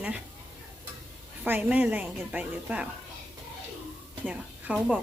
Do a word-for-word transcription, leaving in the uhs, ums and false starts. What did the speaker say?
นะ ไฟไม่แรงเกินไปหรือเปล่า เดี๋ยวเขาบอก